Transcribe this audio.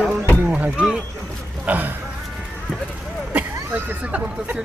Venimos aquí. Hay que ser.